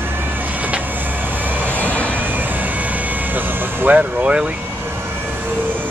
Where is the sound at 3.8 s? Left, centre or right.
Right.